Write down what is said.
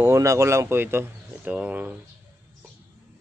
Una ko lang po ito. Itong.